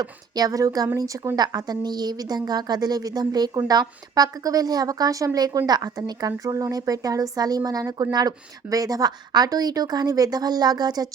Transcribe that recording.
ఎవరూ గమనించకుండా అతన్ని ఏ విధంగా కదిలే విధం లేకుండా, పక్కకు వెళ్ళే అవకాశం లేకుండా అతన్ని కంట్రోల్లోనే పెట్టాడు సలీం అని అనుకున్నాడు. వెధవ అటు ఇటు కాని వెధవల్లాగా.